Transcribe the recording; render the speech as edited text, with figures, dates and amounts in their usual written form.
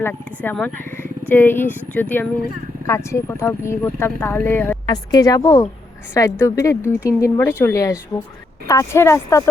লাগতেছে আমার যে ইস, যদি আমি কাছে কোথাও বিয়ে করতাম তাহলে আজকে যাব, শ্রাদ্ধ বেড়ে 2-3 দিন পরে চলে আসবো। কাছে রাস্তা তো।